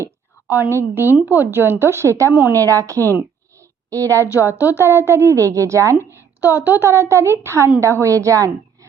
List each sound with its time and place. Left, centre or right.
0.5 s a woman's voice: right
4.8 s a woman's voice: right
6.1 s a woman's voice: right